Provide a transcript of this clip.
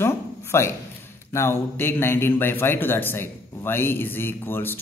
to 5. Now take 19 by 5 to that side. Y is equals